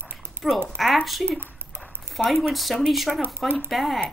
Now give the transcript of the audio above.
Bro, actually fight when somebody's trying to fight back.